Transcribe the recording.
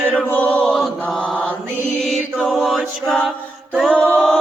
Червона ниточка, то.